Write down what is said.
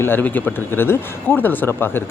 அறிவிக்கப்பட்டிருக்கிறது. கூடுதல் சிறப்பாக.